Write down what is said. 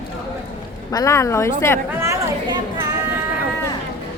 มาล่าร้อยแซ่บ ปลาร้าอร่อยแซ่บค่ะ